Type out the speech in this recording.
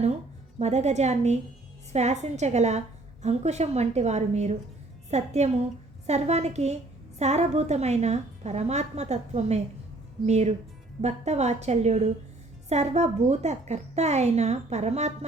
మదగజాన్ని శ్వాసించగల అంకుశం వంటి వారు మీరు. సత్యము సర్వానికి సారభూతమైన పరమాత్మతత్వమే మీరు. భక్తవాత్సల్యుడు, సర్వభూతకర్త అయిన పరమాత్మ.